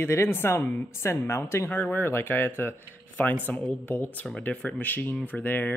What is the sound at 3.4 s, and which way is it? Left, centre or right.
Speech, left.